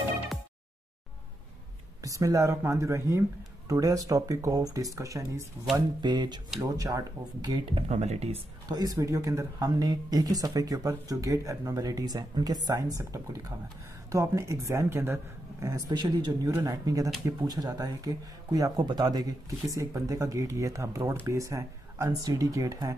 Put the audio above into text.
बिस्मिल्लाहिर्रहमानिर्रहीम। Today's topic of discussion is one page flow chart of gait abnormalities. तो इस video के अंदर हमने एक ही सफ़े के ऊपर जो गेट एबनॉर्मेलिटीज़ हैं उनके साइन सिम्पटम को लिखा हुआ है। तो आपने एग्जाम के अंदर स्पेशली जो न्यूरो एनाटॉमी के अंदर ये पूछा जाता है कि कोई आपको बता देगा कि किसी एक बंदे का गेट ये था, ब्रॉड बेस है, अनस्टीडी गेट है।